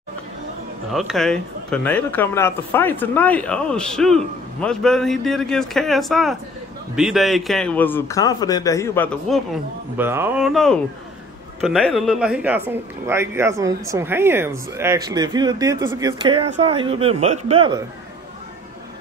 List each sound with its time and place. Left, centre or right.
0.9 s a man's voice: centre
9.9 s a man's voice: centre